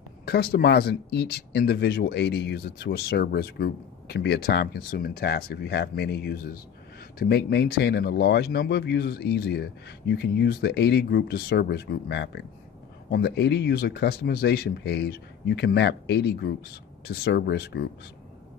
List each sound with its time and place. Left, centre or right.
0.2 s speech: left